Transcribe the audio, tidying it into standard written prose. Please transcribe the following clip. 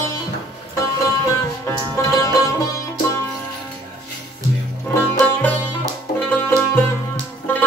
(no speech)